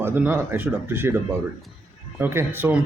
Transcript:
ಅದನ್ನು I should appreciate about it. Okay, so.